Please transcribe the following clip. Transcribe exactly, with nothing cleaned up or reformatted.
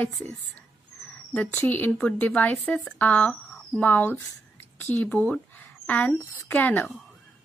The three input devices are mouse, keyboard and scanner.